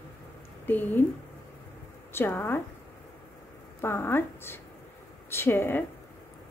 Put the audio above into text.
3 4 5 6।